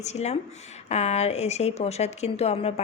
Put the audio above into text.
ছিলাম। আর সেই প্রসাদ কিন্তু আমরা।